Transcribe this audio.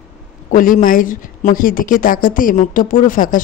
কলি মায়ের মুখের দিকে তাকাতেই মুখটা পুরো ফাঁকা।